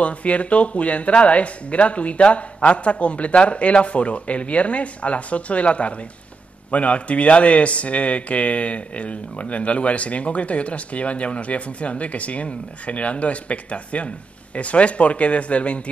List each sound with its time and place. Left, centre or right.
0.0 s speech: left